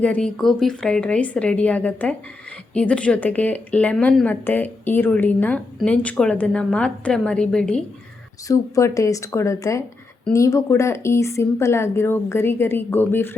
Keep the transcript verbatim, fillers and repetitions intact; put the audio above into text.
ಗರಿ gobi fried rice ready ಆಗುತ್ತೆ. ಇದ್ರ ಜೊತೆಗೆ ಲೆಮನ್ ಮತ್ತು ಈರುಳ್ಳಿನ ನೆಂಚ್ಕೊಳ್ಳೋದನ್ನು ಮಾತ್ರ ಮರಿಬೇಡಿ, ಸೂಪರ್ ಟೇಸ್ಟ್ ಕೊಡುತ್ತೆ. ನೀವು ಕೂಡ ಈ ಸಿಂಪಲ್ ಆಗಿರೋ ಗರಿ ಗರಿ ಗೋಬಿ ಫ್ರೈ.